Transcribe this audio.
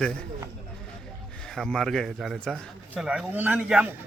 हा मार्ग आहे जाण्याचा. चला, उन्हाने जाम.